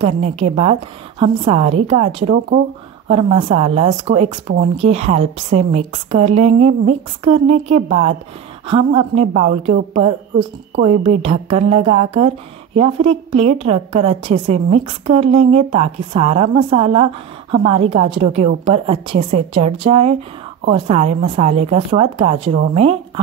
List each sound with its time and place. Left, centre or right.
0.0 s a woman's voice: centre